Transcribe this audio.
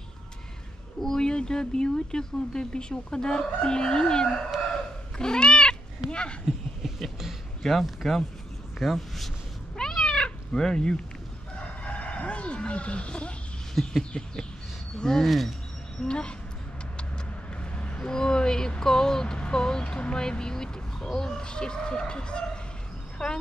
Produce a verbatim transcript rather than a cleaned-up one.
Oh, you're the beautiful baby. O kadar clean. Clean. Yeah. Come, come, come. Where are you? Oi, my baby. Yeah. Oi, cold, cold to my beauty, cold.